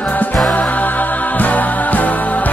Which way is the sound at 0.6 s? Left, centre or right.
Left.